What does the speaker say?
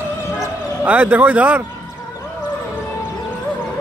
आए देखो इधर।